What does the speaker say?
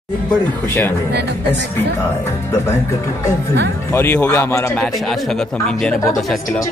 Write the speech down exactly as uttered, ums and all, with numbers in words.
बड़ी खुशियां। S B I, the banker to every. और ये हो गया हमारा मैच आज का खत्म। इंडिया ने बहुत अच्छा खेला।